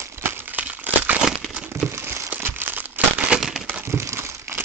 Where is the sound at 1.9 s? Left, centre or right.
Right.